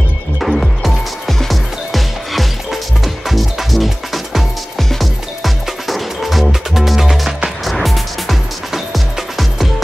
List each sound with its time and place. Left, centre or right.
0.4 s music: centre